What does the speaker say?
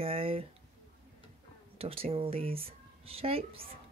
Go dotting all these shapes.